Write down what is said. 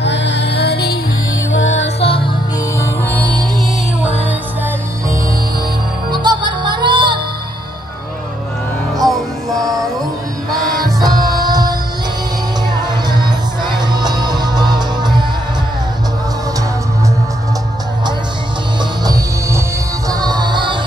Alihi wa sahbihi wa sallim. Monggo bareng-bareng. Allahumma sholli ala sayyidina Muhammad.